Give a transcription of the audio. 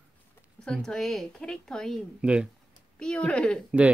우선 저의 캐릭터인 삐요를.